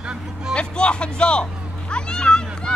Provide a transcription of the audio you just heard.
Lève-toi, Hamza.